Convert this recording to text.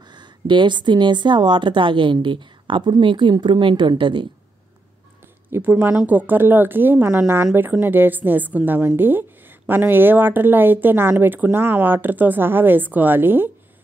Dates తినేసి ఆ water తాగేయండి, అప్పుడు మీకు ఇంప్రూవ్మెంట్ ఉంటుంది. ఇప్పుడు మనం కుక్కర్లోకి మనం నానబెట్టుకున్న డేట్స్ని వేసుకుందామండి. మనం ఏ వాటర్లో అయితే నానబెట్టుకున్నా ఆ వాటర్తో సహా వేసుకోవాలి.